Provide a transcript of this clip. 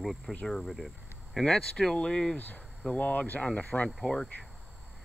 With preservative. And that still leaves the logs on the front porch.